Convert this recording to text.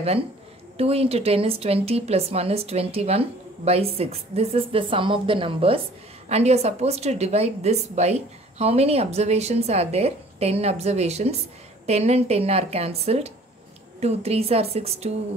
11. 2 into 10 is 20 plus 1 is 21 by 6. This is the sum of the numbers, and you are supposed to divide this by how many observations are there? 10 observations. 10 and 10 are cancelled. 2 3s are 6, 2